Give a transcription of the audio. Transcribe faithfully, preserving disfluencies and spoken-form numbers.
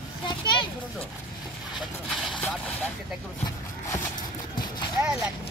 దగ్గరుండు, దగ్గరుండు, దాటు, దాటే దగ్గరుండు. ఏ లెక్క.